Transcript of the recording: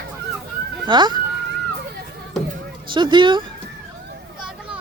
હા, શું થયું?